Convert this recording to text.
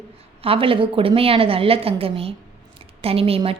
அவ்வளவு கொடுமையானது அல்ல தங்கமே. தனிமை.